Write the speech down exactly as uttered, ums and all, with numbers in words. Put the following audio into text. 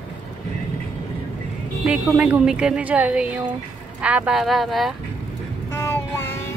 देखो मैं घूमी करने जा रही हूँ। आ बा बा बा।